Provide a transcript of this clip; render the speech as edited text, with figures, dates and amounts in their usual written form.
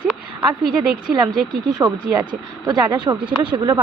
আর ফ্রিজে দেখছিলাম যে কী কী সবজি আছে, তো যা যা সবজি ছিল সেগুলো।